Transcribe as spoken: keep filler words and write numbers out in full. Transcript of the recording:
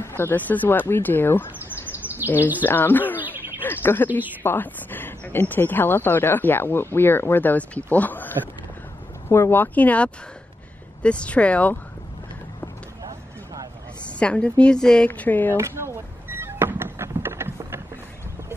So this is what we do, is um, go to these spots and take hella photo. Yeah, we're, we're those people. We're walking up this trail. Sound of Music trail.